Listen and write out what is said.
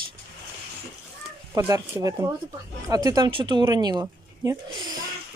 Подарки в этом. А ты там что-то уронила, нет?